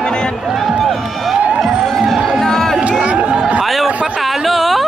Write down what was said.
Ayaw magpatalo, oh.